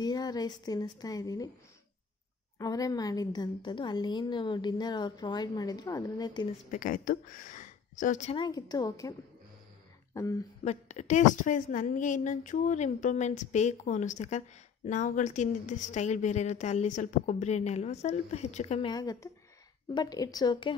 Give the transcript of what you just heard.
Jeera rice ತಿನ್ನಿಸ್ತಾ ಇದ್ದೀನಿ. ಅವರೇ ಮಾಡಿದ್ದಂಥದ್ದು. ಅಲ್ಲೇನು ಡಿನ್ನರ್ ಅವ್ರು ಪ್ರೊವೈಡ್ ಮಾಡಿದರು ಅದನ್ನೇ ತಿನ್ನಿಸ್ಬೇಕಾಯಿತು. ಸೊ ಚೆನ್ನಾಗಿತ್ತು, okay. But taste wise ನನಗೆ ಇನ್ನೊಂದು ಚೂರು ಇಂಪ್ರೂವ್ಮೆಂಟ್ಸ್ ಬೇಕು ಅನ್ನಿಸ್ತು. ಯಾಕಂದ್ರೆ ನಾವುಗಳು ತಿಂದಿದ್ದ ಸ್ಟೈಲ್ ಬೇರೆ ಇರುತ್ತೆ, ಅಲ್ಲಿ ಸ್ವಲ್ಪ ಕೊಬ್ಬರಿ ಎಣ್ಣೆ ಅಲ್ವ, ಸ್ವಲ್ಪ ಹೆಚ್ಚು ಕಮ್ಮಿ ಆಗುತ್ತೆ. But it's okay.